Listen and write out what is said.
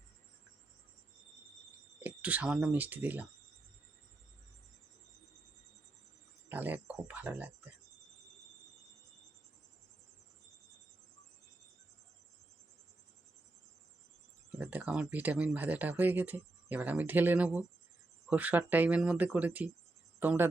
একটু সামান্য মিষ্টি দিলাম, তাহলে খুব ভালো লাগবে। এবার দেখো আমার ভিটামিন ভাজাটা হয়ে গেছে, এবার আমি ঢেলে নেব। খুব শর্ট টাইমের মধ্যে করেছি, তোমরা।